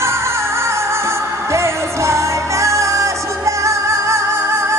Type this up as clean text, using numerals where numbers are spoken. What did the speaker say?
Deus vai me ajudar.